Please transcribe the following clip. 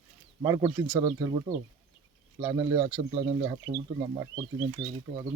ಮಾಡಿಕೊಡ್ತೀನಿ ಸರ್ ಅಂತ ಹೇಳ್ಬಿಟ್ಟು ಪ್ಲ್ಯಾನಲ್ಲಿ, ಆ್ಯಕ್ಷನ್ ಪ್ಲ್ಯಾನಲ್ಲಿ ಹಾಕ್ಕೊಳ್ಬಿಟ್ಟು ನಾನು ಮಾಡಿಕೊಡ್ತೀನಿ ಅಂತ ಹೇಳ್ಬಿಟ್ಟು ಅದನ್ನು.